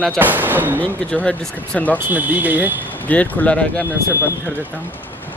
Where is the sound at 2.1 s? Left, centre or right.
Right.